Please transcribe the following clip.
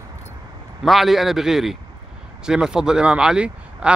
ما علي أنا بغيري، زي ما تفضل الإمام علي.